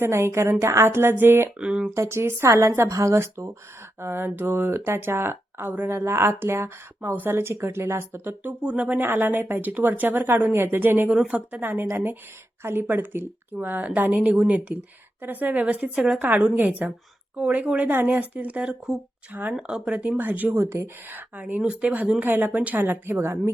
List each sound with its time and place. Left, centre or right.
0.0 s speech: right
1.5 s speech: centre
1.9 s speech: right
8.6 s a woman's voice: centre
11.1 s a woman's voice: centre
19.3 s a woman's voice: right
19.5 s a woman's voice: centre; by 23.4 s right